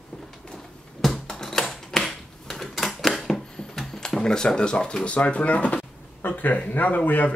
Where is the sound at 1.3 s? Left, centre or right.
Centre.